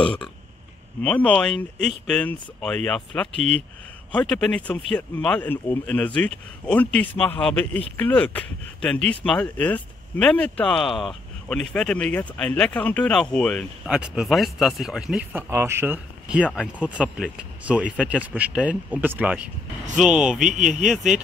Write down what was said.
Moin moin, ich bin's, euer Flatti. Heute bin ich zum vierten Mal in Ohm in der Süd und diesmal habe ich Glück, denn diesmal ist Mehmet da. Und ich werde mir jetzt einen leckeren Döner holen. Als Beweis, dass ich euch nicht verarsche, hier ein kurzer Blick. So, ich werde jetzt bestellen und bis gleich. So, wie ihr hier seht,